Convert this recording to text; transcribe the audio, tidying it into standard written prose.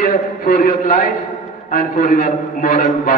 For your life and for your moral.